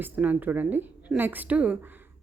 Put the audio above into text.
ఇస్తున్నాను చూడండి. నెక్స్ట్.